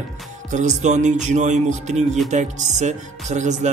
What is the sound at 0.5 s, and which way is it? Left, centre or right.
Speech, right.